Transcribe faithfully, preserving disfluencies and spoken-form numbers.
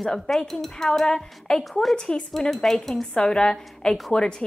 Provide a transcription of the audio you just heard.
Of baking powder, a quarter teaspoon of baking soda, a quarter teaspoon